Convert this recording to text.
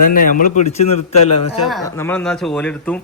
തന്നെ നമ്മൾ പിടിച്ചു നിർത്തല്ല. എന്ന് വെച്ചാൽ നമ്മളെന്താ വെച്ചാൽ ഓലെടുത്തും.